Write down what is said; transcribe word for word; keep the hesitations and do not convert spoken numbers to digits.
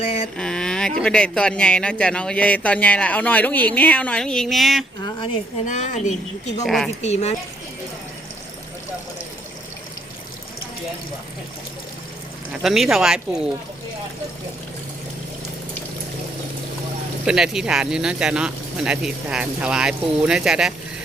อ่าจะไปได้ตอนใหญ่เนาะจ้ะเนาะใหญ่ตอนใหญ่ละเอาหน่อยลงอีกแน่เอาหน่อยลงอีกแน่ เอาเอาดิหน้าดิกินบ่หมดสิตีมา อ่าตอนนี้ถวายปู่เพิ่นอธิษฐานอยู่เนาะจ้ะเนาะเพิ่นอธิษฐานถวายปู่นะจ๊ะนะ